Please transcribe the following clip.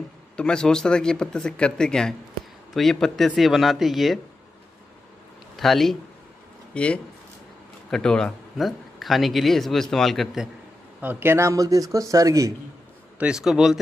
तो मैं सोचता था कि ये पत्ते से करते क्या हैं, तो ये पत्ते से ये बनाते ये थाली, ये कटोरा ना, खाने के लिए इसको इस्तेमाल करते हैं। और क्या नाम बोलते हैं इसको? सरगी। तो इसको बोलते।